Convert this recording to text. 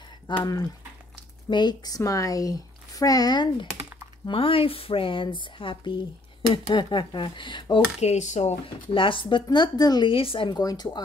Makes my friends happy. Okay, so last but not the least, I'm going to